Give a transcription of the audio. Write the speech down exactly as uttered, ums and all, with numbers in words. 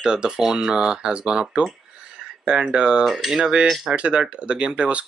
uh, the phone uh, has gone up to. And uh, in a way, I'd say that the gameplay was